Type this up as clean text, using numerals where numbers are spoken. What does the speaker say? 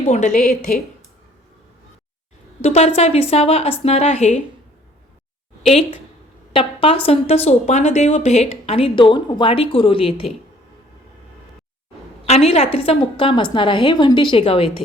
बोंडले येथे. दुपारचा विसावा असणार आहे 1 टप्पा संत सोपानदेव भेट आणि 2 वाडी कुरोली येथे. आणि रात्रीचा मुक्काम असणार आहे भंडी शेगाव येथे.